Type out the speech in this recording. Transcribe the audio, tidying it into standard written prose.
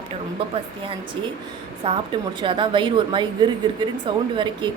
ரொம்ப பசியாக இருந்துச்சு. சாப்பிட்டு முடிச்சு அதான் வயிறு ஒரு மாதிரி கிரு கிரு கிருன்னு சவுண்டு வேறு.